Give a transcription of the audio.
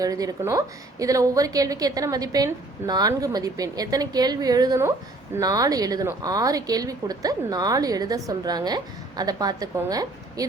எழுதியிருக்கணும். இதில் ஒவ்வொரு கேள்விக்கு எத்தனை மதிப்பெண்? 4 மதிப்பெண். எத்தனை கேள்வி எழுதணும்? 4 எழுதணும். 6 கேள்வி கொடுத்து 4 எழுத சொல்கிறாங்க. அதை பார்த்துக்கோங்க.